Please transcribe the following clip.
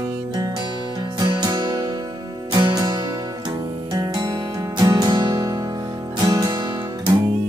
(no speech)